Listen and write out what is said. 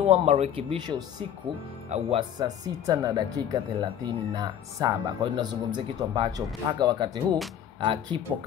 Marekebisho usiku wa saa 6 na dakika 37. Kwa hiyo tunazungumzia kitu ambacho mpaka wakati huu kipo.